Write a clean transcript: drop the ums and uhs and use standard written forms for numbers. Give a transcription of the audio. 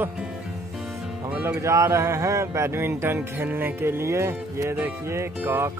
हम लोग जा रहे हैं बैडमिंटन खेलने के लिए। ये देखिए कॉक।